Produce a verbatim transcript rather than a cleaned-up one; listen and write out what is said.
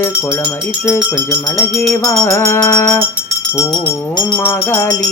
கோலமரித்து கொஞ்சம் அழகே வா. ஓம் மாகாளி.